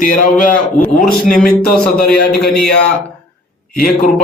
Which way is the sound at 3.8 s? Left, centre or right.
Left.